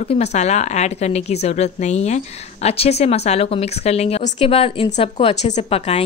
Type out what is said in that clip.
कोई मसाला ऐड करने की ज़रूरत नहीं है। अच्छे से मसालों को मिक्स कर लेंगे। उसके बाद इन सबको अच्छे से पकाएंगे।